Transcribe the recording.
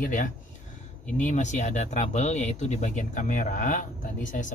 Ya. Ini masih ada trouble, yaitu di bagian kamera. Tadi saya